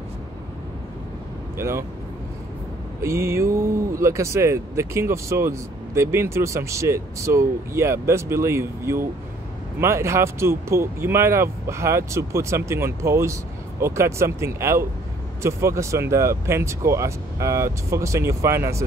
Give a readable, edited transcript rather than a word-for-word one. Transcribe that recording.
You know, you, like I said, the King of Swords, they've been through some shit. So yeah, best believe you might have had to put something on pause or cut something out to focus on the pentacle, to focus on your finances.